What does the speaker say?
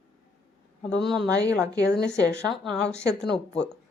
അതൊന്ന് നന്നായി ഇളക്കിയതിന് ശേഷം ആവശ്യത്തിന് ഉപ്പ്.